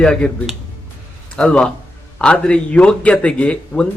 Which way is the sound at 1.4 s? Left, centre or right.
Centre.